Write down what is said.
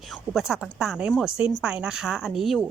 อุปสรรคต่างๆ ได้หมดสิ้นไปนะคะ อันนี้อยู่